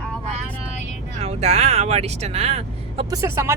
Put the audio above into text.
ಹೌದಾ, ಅವಾರ್ಡ್ ಇಷ್ಟನಾ? ಅಪ್ಪು ಸರ್ ಸಮಾಧಿ.